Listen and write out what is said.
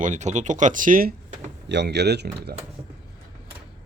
모니터도 똑같이 연결해 줍니다.